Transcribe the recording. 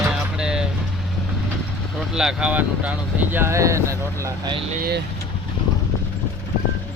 આપણે રોટલા ખાવાનું ટાણું થઈ જાય અને રોટલા ખાઈ લઈએ.